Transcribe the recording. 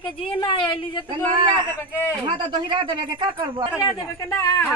के जी ना आइली जे तो दोहरिया देबे के। हां, तो दोहरा देबे के का करबो? दोहरिया देबे के ना।